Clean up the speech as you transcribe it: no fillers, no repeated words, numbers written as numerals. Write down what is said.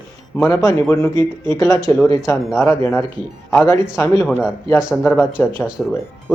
मनपा निवडणुकीत एकला चलोरेचा नारा देणार की आघाडीत सामील होणार या संदर्भात चर्चा सुरू आहे.